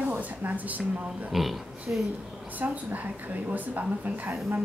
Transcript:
后我才拿只新猫的，所以相处的还可以。我是把它们分开的，慢。